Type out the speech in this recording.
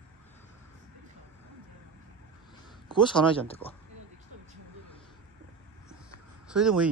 ここしかないじゃんってか。それでもいい。